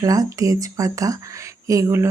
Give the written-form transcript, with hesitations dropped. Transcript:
তেজপাতা এগুলো।